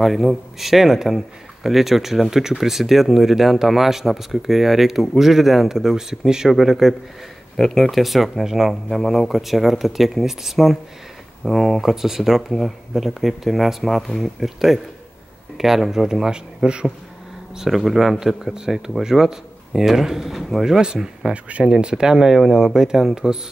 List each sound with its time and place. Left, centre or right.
0.0 s a man's voice: centre
7.5 s a man's voice: centre
17.6 s speech: centre
21.3 s speech: right